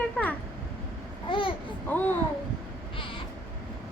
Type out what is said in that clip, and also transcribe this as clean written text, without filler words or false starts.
Pa. Oh.